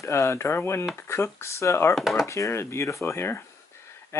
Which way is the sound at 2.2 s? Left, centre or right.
Left.